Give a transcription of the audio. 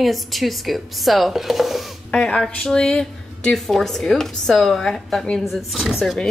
Is 2 scoops. So I actually do 4 scoops, so that means it's 2 servings.